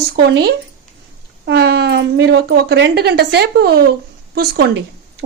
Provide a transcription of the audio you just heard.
పూసుకొని మీరు ఒక 2 గంటల సేపు పూసుకోండి.